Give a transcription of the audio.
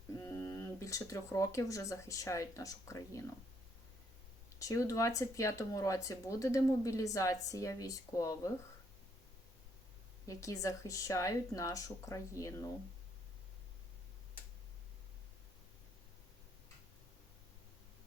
Більше 3 років вже захищають нашу країну. Чи у 25-му році буде демобілізація військових, які захищають нашу країну?